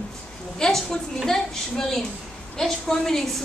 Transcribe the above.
יש חוץ מזה שברים. יש כל מיני.